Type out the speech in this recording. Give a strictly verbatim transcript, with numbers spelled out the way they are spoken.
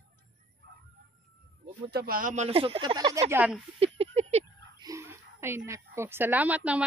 Huwag mo baka malusot ka talaga dyan. Ay, nako. Salamat ng.